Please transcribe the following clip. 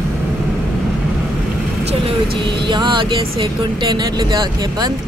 चलो जी, यहाँ आगे से कंटेनर लगा के बंद।